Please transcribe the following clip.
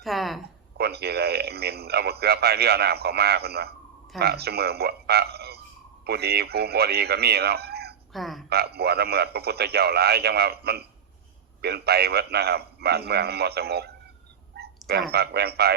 ค่ะ คนที่ได้หมิ่นเอาบักเขือพายเรือน้ำเข้ามาเพิ่นว่า ค่ะ พระซุมื้อบวช พระผู้ดีผู้บ่ดีก็มีเนาะ ค่ะ พระบวชละเมิดพระพุทธเจ้าหลาย จั่งว่ามันเป็นไปเบิดนะครับ บ้านเมืองมันบ่สงบ แบ่งฝักแบ่งฝ่าย